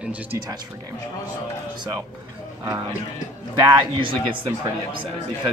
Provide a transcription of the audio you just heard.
And just detach for game. So that usually gets them pretty upset because.